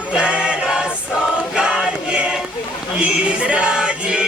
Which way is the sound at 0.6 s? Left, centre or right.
Centre.